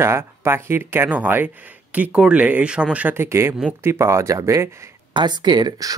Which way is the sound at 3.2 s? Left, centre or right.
Right.